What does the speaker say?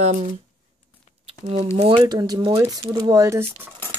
Mold und die Molds, wo du wolltest.